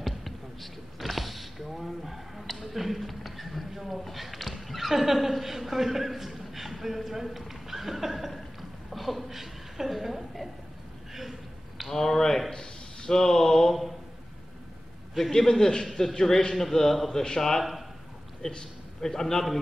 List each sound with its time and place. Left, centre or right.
0.0 s a sound: centre
2.4 s a woman's voice: centre
11.9 s speech: centre
15.3 s a man's voice: centre
17.1 s a man's voice: left
17.4 s speech: centre
18.4 s a man's voice: left